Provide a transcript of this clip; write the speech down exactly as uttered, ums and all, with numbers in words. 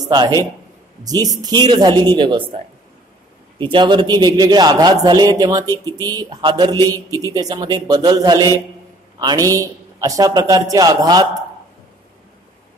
आहे जी स्थिर झालेली व्यवस्था आहे. तिच्यावरती वेगवेगळे आघात झाले तेव्हा ती किती हादरली, किती त्याच्यामध्ये बदल झाले आणि अशा प्रकारचे आघात.